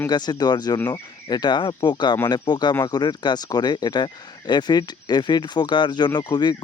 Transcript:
গাছে দেওয়ার জন্য। এটা পোকা মানে পোকা মাকড়ের কাজ করে। এটা এফিড পোকার জন্য খুবই।